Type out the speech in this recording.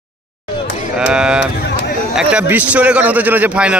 একটা বিশ্ব রেকর্ড হতে চলেছে ফাইনাল।